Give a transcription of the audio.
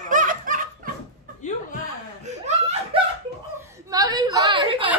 You lying. No, he lying. He got